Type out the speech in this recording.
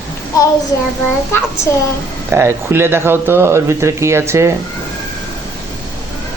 এই যে আমার কাছে। তাই খুলে দেখাও তো ওর ভিতরে কি আছে।